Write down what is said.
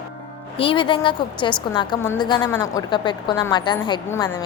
ఈ విధంగా కుక్ చేసుకున్నాక ముందుగానే మనం ఉడకపెట్టుకున్న మటన్ హెడ్ని మనం